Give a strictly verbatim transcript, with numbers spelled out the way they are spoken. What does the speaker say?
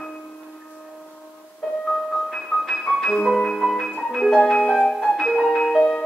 (no speech)